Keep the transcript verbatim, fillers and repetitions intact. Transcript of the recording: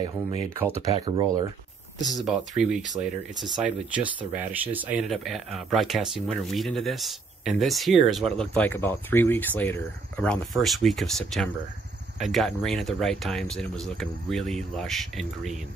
Homemade cultipacker roller. This is about three weeks later. It's a side with just the radishes. I ended up uh, broadcasting winter wheat into this. And this here is what it looked like about three weeks later, around the first week of September. I'd gotten rain at the right times and it was looking really lush and green.